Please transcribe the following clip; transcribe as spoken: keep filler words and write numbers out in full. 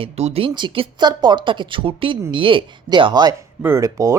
দুদিন চিকিৎসার পর তাকে ছুটি নিয়ে দেওয়া হয়। Bureau report.